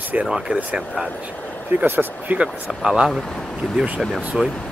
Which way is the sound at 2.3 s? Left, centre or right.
Right.